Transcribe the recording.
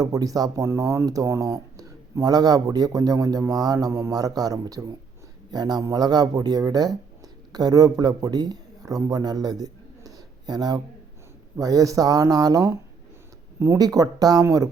பொடி சாப்பிட்ணுன்னு தோணும். மிளகா பொடியை கொஞ்சம் கொஞ்சமாக நம்ம மறக்க ஆரம்பிச்சிடுவோம். ஏன்னா மிளகா பொடியை விட கருவேப்பிலை பொடி ரொம்ப நல்லது. ஏன்னா வயசானாலும் முடி கொட்டாமல் இருக்கும்.